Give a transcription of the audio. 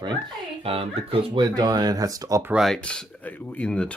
Because where Diane has to operate in the